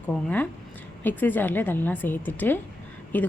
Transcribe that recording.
Mixie ஜாரில் இதெல்லாம் சேர்த்துட்டு இது.